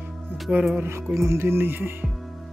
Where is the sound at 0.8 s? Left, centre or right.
Right.